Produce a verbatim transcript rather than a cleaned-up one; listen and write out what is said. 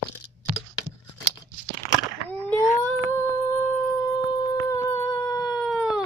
No!